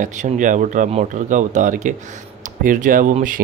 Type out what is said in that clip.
Connection जो है वो ड्रम मोटर का उतार के फिर जो है वो मशीन।